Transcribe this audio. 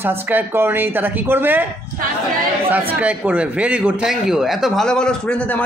Subscribe করনি তারা কি করবে? সাবস্ক্রাইব করবে। Very good, thank you. এত ভালো ভালো স্টুডেন্ট আমার।